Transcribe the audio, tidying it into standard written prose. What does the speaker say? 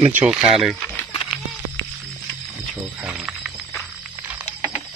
มันโชว์คาเลย มันโชว์คา